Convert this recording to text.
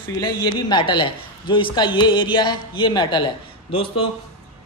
Feel है। ये भी मेटल है, जो इसका ये एरिया है ये मेटल है दोस्तों।